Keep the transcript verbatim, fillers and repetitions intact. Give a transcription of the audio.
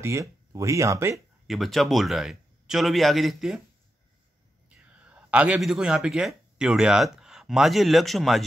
है, वही यहाँ पे ये बच्चा बोल रहा है। चलो अभी आगे देखते हैं। आगे अभी देखो यहाँ पे क्या है, तेवढ्यात माझे लक्ष माझ्या।